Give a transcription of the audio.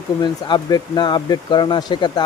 Documents update না, update করা না, সেক্ষেত্রে।